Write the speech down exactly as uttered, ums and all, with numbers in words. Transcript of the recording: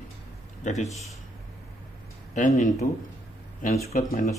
That is n into n square minus.